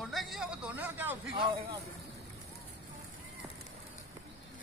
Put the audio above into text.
दोनें गी, दोनें क्या उसी।